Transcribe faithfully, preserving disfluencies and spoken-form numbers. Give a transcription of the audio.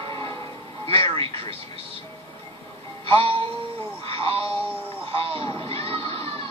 Merry Christmas. Ho, ho, ho.